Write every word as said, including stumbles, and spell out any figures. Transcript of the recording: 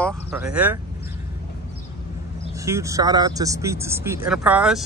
Right here. Huge shout out to Speed to Speed Enterprise.